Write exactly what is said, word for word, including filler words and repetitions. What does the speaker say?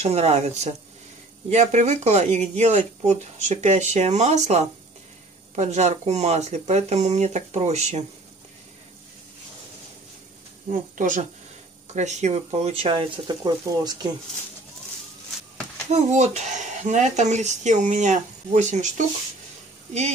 Нравится. Я привыкла их делать под шипящее масло, под жарку в масле, поэтому мне так проще. Ну, тоже красивый получается, такой плоский. Ну вот, на этом листе у меня восемь штук. И